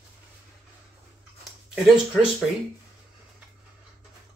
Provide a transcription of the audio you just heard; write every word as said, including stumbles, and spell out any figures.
It is crispy.